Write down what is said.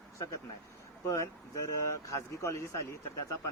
शकत नाही. पण जर खाजगी कॉलेजेस आली तर त्याचा